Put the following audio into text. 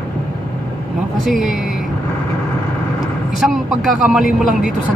No? Kasi isang pagkakamali mo lang dito sa